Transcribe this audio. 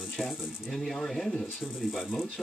Chapman. In the hour ahead, a symphony by Mozart.